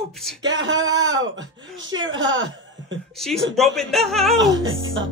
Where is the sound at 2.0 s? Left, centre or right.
Right.